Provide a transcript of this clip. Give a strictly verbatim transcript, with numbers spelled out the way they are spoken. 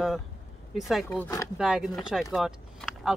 Recycled bag in which I got.